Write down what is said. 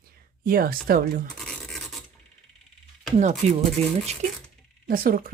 Я ставлю на півгодиночки, на 40.